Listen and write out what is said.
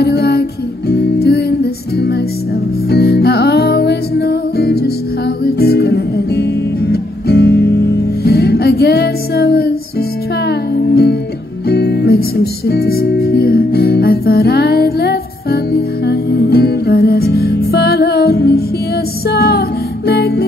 Do I keep doing this to myself? I always know just how it's gonna end. I guess I was just trying to make some shit disappear. I thought I'd left far behind, but has followed me here. So make me.